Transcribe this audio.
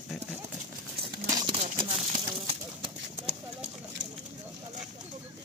Maşallah.